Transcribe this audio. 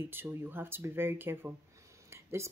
So you have to be very careful. This